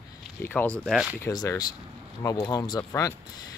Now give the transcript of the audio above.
He calls it that because there's mobile homes up front.